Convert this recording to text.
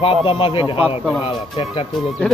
পাবদা মাছ এটা। পাবদা মাছ। পেটটা তুলো।